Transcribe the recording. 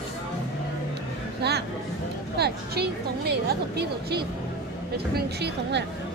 That. Like cheese only. That's a piece of cheese. It's cream cheese only.